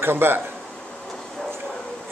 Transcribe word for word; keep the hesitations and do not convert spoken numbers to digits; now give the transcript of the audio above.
Come back.